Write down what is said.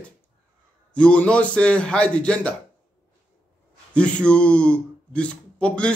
You will not say hide the gender. If you publish.